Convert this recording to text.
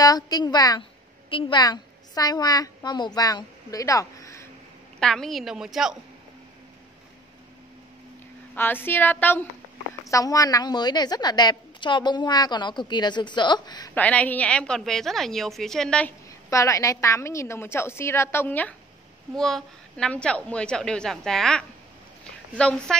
Kinh vàng, sai hoa, hoa màu vàng, lưỡi đỏ, 80.000 đồng một chậu. Siratong, dòng hoa nắng mới này rất là đẹp, cho bông hoa của nó cực kỳ là rực rỡ. Loại này thì nhà em còn về rất là nhiều phía trên đây. Và loại này 80.000 đồng một chậu Siratong nhá. Mua 5 chậu, 10 chậu đều giảm giá. Rồng xanh.